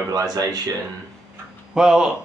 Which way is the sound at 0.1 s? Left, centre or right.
Right.